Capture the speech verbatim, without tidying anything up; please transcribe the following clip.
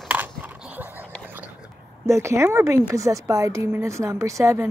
The camera being possessed by a demon is number seven.